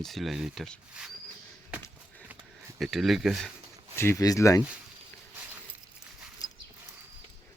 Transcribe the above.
ইঞ্চি line এটার, এটা লিখে 3 ফেজ লাইন।